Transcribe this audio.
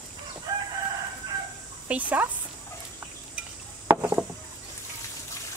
Fish sauce.